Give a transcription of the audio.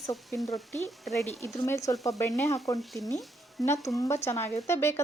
ಸೊಪ್ಪಿನ ರೊಟ್ಟಿ ರೆಡಿ. ಇದ್ರ ಮೇಲೆ ಸ್ವಲ್ಪ ಬೆಣ್ಣೆ ಹಾಕೊಂಡು ತಿನ್ನಿ, ಇನ್ನೂ ತುಂಬ ಚೆನ್ನಾಗಿರುತ್ತೆ. ಬೇಕಾ.